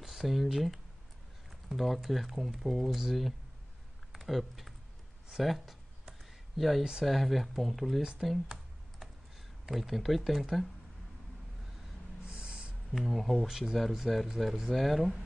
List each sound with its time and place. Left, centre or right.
0.0 s speech: centre
4.1 s typing: centre
5.4 s speech: centre
6.8 s speech: centre
7.1 s speech: centre
9.7 s speech: centre
12.2 s snort: right
12.9 s speech: centre
13.5 s speech: centre